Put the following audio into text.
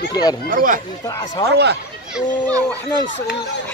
أرواح. يترأسها. أرواح. وحنا.